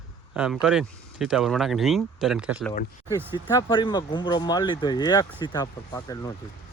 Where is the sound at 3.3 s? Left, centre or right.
Centre.